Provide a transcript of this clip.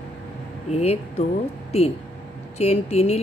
1 2 3, chain 3 he.